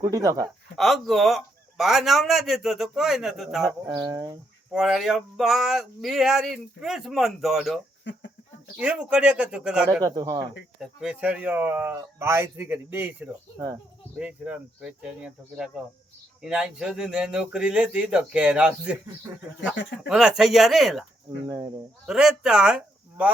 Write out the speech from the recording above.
કુટી નોખા. અગો બા નામ ના દેતો તો કોઈ નતો થાપો. પણ બા બિહારી પેશ મન દોડો એવું કરે કે તું કલાકાર. કડક હતું, હા. તો પેછડિયો બા ઇતરી કરી બે ઈસરો. બે ઈસરો ને પેછડિયો છોકરા કહો એના શોધીને નોકરી લેતી તો કેર આવજે. ઓલા સૈયા રે એલા. નહીં રે. રેતા. બા.